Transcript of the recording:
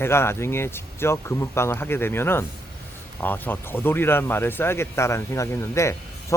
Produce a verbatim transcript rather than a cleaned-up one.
제가 나중에 직접 금은방을 하게 되면은 아, 저 더돌이라는 말을 써야겠다라는 생각했는데 저.